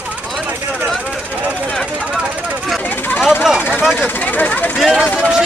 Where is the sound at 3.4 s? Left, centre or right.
Centre.